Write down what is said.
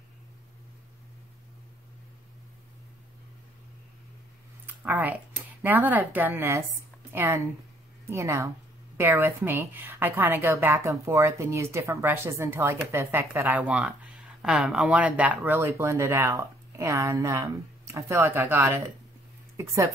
All right, now that I've done this, and, you know, bear with me, I kind of go back and forth and use different brushes until I get the effect that I want. I wanted that really blended out, and I feel like I got it, except